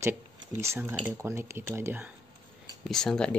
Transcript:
Cek bisa nggak dia connect, itu aja. Bisa nggak dia.